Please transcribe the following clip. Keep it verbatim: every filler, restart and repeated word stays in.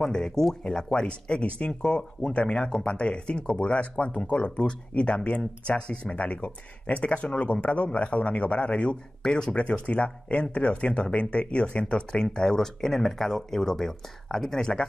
De B Q, el Aquaris X cinco, un terminal con pantalla de cinco pulgadas Quantum Color Plus y también chasis metálico. En este caso no lo he comprado, me lo ha dejado un amigo para review, pero su precio oscila entre doscientos veinte y doscientos treinta euros en el mercado europeo. Aquí tenéis la caja.